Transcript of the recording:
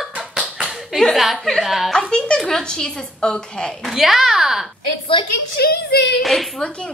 Exactly that. I think the grilled cheese is okay. Yeah! It's looking cheesy! It's looking